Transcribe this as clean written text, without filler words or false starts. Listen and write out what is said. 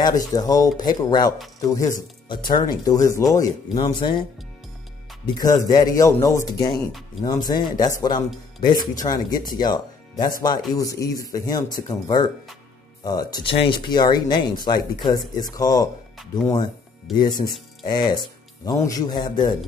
Established the whole paper route through his attorney, through his lawyer. You know what I'm saying? Because Daddio knows the game. You know what I'm saying? That's what I'm basically trying to get to y'all. That's why it was easy for him to convert, to change PRE names. Like, because it's called doing business as. Long as you have the